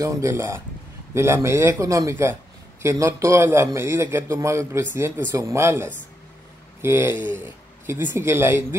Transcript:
De la medida económica, que no todas las medidas que ha tomado el presidente son malas, que dicen que